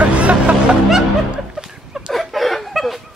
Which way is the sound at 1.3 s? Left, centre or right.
Centre.